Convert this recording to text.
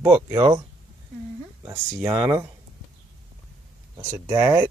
Book, y'all. That's Sienna. That's her dad.